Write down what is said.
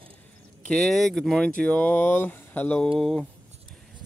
Okay, good morning to you all. Hello.